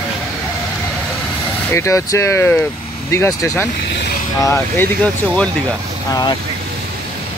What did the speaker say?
এটা হচ্ছে দীঘা স্টেশন, আর এইদিকে হচ্ছে ওল্ড দীঘা। আর